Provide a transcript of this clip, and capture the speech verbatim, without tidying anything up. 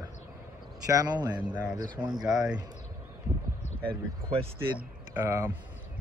Channel, and uh, this one guy had requested um,